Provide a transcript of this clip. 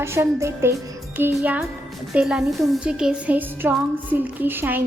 आश्वासन देते की या तेलाने तुमचे केस हे strong, silky, shiny.